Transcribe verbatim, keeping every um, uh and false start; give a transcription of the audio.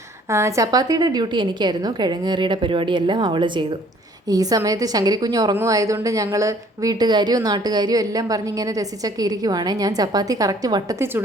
ചപ്പാത്തിയുടെ ഡ്യൂട്ടി എനിക്കായിരുന്നു. കിഴങ്ങേറിയുടെ പരിപാടിയെല്ലാം അവൾ ചെയ്തു. ഈ സമയത്ത് ശങ്കരിക്കുഞ്ഞ് ഉറങ്ങുമായതുകൊണ്ട് ഞങ്ങൾ വീട്ടുകാരിയോ നാട്ടുകാരിയോ എല്ലാം പറഞ്ഞിങ്ങനെ രസിച്ചൊക്കെ ഇരിക്കുവാണേ. ഞാൻ ചപ്പാത്തി കറക്റ്റ് വട്ടത്തിൽ ചുട.